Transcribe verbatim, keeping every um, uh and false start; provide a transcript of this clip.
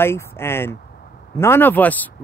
Life, and none of us.